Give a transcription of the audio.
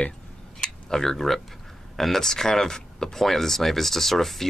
Of your grip. And that's kind of the point of this knife, is to sort of feel